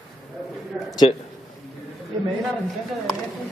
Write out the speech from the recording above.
Sí. ¿Y medir la resistencia de este?